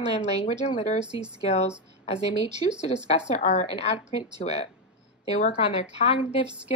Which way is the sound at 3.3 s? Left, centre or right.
Left.